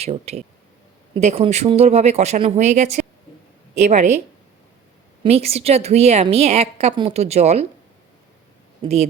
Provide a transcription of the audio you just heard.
ওঠে। দেখুন সুন্দরভাবে কষানো হয়ে গেছে। এবারে মিক্সিটা ধুয়ে আমি 1 কাপ মতো জল দিয়ে।